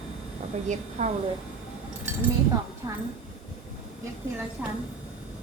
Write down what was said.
เราก็เย็บเข้าเลย มันมีสองชั้น เย็บทีละชั้น